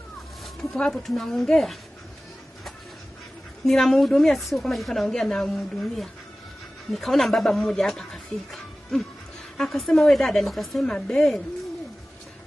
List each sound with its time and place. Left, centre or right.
0.6 s a woman's voice: centre
3.6 s a woman's voice: centre